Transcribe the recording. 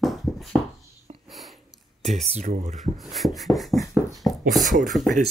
デスロール。恐るべし。